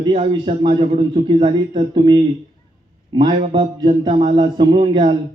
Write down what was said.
कधी आयुष्यात माझ्याकडून चुकी झाली तर तुम्ही मायबाप जनता मला समजून घ्याल.